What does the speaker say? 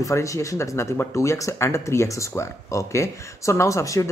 Differentiation, that is nothing but 2x and 3x square. Okay, so now substitute.